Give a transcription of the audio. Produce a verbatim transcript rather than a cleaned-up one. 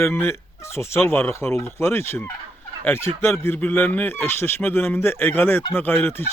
Sosyal varlıklar oldukları için erkekler birbirlerini eşleşme döneminde egale etme gayreti.